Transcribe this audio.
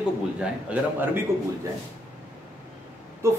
को भूल जाएं, अगर हम अरबी को भूल जाएं, तो।